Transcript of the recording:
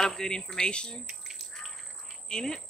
Of good information in it.